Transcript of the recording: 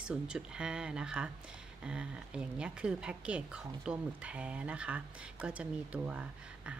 0.5 นะคะ อย่างเงี้ยคือแพ็กเกจของตัวหมึกแท้นะคะ ก็จะมีตัว